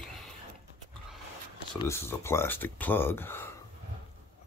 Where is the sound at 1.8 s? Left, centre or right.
Centre.